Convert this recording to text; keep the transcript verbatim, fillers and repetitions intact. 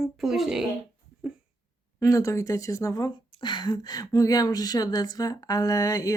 Później. No to witajcie znowu. Mówiłam, że się odezwę, ale.